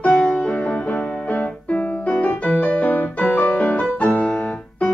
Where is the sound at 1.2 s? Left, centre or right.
Left.